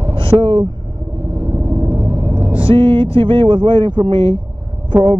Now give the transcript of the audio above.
So CTV was waiting for me for over.